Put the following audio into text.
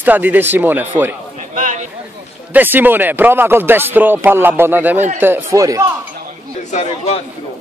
Di De Simone fuori. De Simone prova col destro, palla abbondantemente fuori.